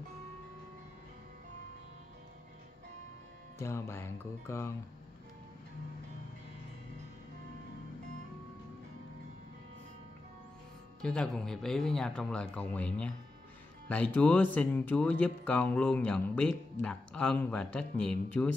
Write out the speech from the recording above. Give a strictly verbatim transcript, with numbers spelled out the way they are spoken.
Cho bạn của con. Chúng ta cùng hiệp ý với nhau trong lời cầu nguyện nhé. Lạy Chúa, xin Chúa giúp con luôn nhận biết đặc ân và trách nhiệm Chúa.